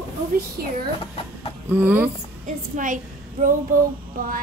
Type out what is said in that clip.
Over here is my Robobot.